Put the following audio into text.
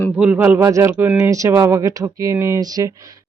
ভুলভাল বাজার করে নিয়ে এসে বাবাকে ঠকিয়ে নিয়ে এসে।